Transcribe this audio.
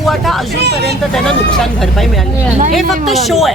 आता अजूनपर्यंत त्यांना नुकसान भरपाई मिळाली नाही. हे फक्त शो आहे.